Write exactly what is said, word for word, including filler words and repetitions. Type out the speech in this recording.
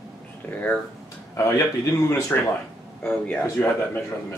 There. Uh, yep, you didn't move in a straight line. Oh, yeah. Because you had that measured on the